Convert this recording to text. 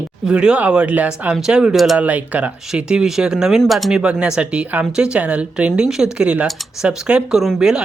Video आवडल्यास आमच्या व्हिडिओला लाईक करा. शेतीविषयक नवीन बातमी बघण्यासाठी आमचे चॅनल ट्रेंडिंग शेतकरीला सबस्क्राईब करून बेल.